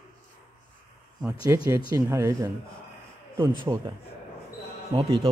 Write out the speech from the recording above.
啊，节节进，它有一点顿挫感，毛笔都。